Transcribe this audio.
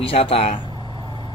Wisata.